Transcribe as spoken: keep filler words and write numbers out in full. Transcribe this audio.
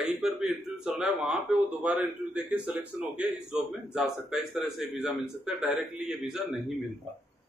कहीं पर भी इंटरव्यू चल रहा है वहां पे वो दोबारा इंटरव्यू देके सिलेक्शन होके इस जॉब में जा सकता है। इस तरह से वीजा मिल सकता है, डायरेक्टली ये वीजा नहीं मिलता।